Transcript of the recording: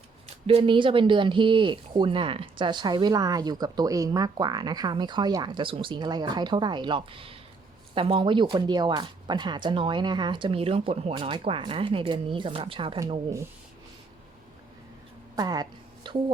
เดือนนี้จะเป็นเดือนที่คุณน่ะจะใช้เวลาอยู่กับตัวเองมากกว่านะคะ ไม่ค่อยอยากจะสุงสิงอะไรกับใครเท่าไหร่หรอก แต่มองว่าอยู่คนเดียวอ่ะ ปัญหาจะน้อยนะคะ จะมีเรื่องปวดหัวน้อยกว่านะ ในเดือนนี้สำหรับชาวธนู 8ถ้